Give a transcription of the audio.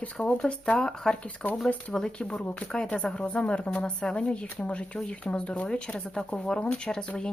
Київська область та Харківська область, Великий Бурлук, яка йде загроза мирному населенню, їхньому життю, їхньому здоров'ю через атаку ворогом, через воєнні.